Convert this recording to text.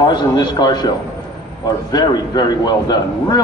Cars in this car show are very, very well done.